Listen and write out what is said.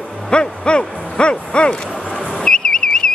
Ho, ho, ho, ho.